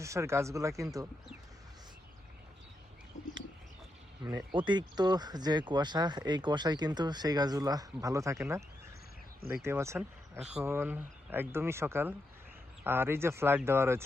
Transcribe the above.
শসার গাছগুলা কিন্তু মানে অতিরিক্ত যে কুয়াশা, এই কুয়াশায় কিন্তু সেই গাছগুলা ভালো থাকে না। দেখতে পাচ্ছেন এখন একদমই সকাল। আর এই যে ফ্ল্যাট দেওয়া রয়েছে।